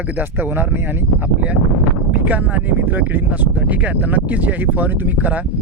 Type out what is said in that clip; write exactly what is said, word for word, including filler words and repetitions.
जास्त होणार नाही आणि आपल्या पिकांना आणि मित्र किडींना सुद्धा. ठीक आहे, तर नक्कीच जी आहे ही फवारणी तुम्ही करा.